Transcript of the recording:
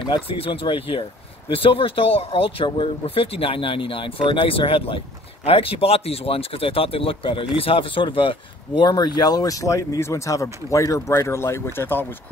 And that's these ones right here. The Silverstar Ultra were $59.99 for a nicer headlight. I actually bought these ones because I thought they looked better. These have sort of a warmer yellowish light, and these ones have a whiter, brighter light, which I thought was cool.